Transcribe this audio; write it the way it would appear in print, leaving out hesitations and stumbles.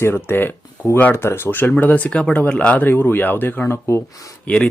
ಇರುತ್ತೆ, ಕೂಗಾಡ್ತಾರೆ, ಸೋಷಿಯಲ್ ಮೀಡಿಯಾದಲ್ಲಿ ಸಿಕ್ಕಾಪಟ್ಟೆ ಬರಲ್ಲ. ಆದರೆ ಇವರು ಯಾವುದೇ ಕಾರಣಕ್ಕೂ.